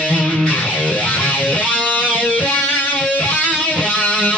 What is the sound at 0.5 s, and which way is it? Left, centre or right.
Music, left.